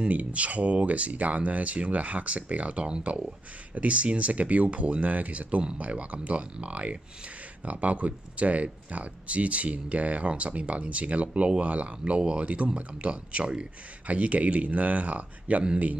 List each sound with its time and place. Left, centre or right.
0.1 s speech: right
14.0 s speech: right